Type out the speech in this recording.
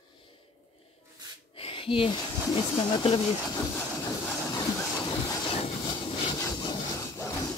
ये इसका मतलब ये।